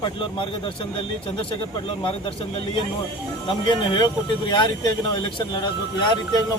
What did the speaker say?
ಪಾಟೀಲ್ ಅವ್ರ ಮಾರ್ಗದರ್ಶನದಲ್ಲಿ, ಚಂದ್ರಶೇಖರ್ ಪಾಟೀಲ್ ಅವ್ರ ಮಾರ್ಗದರ್ಶನದಲ್ಲಿ ಏನು ನಮಗೇನು ಹೇಳ್ಕೊಟ್ಟಿದ್ರು, ಯಾವ ರೀತಿಯಾಗಿ ನಾವು ಎಲೆಕ್ಷನ್ ಲಡಬೇಕು, ಯಾವ ರೀತಿಯಾಗಿ ನಾವು.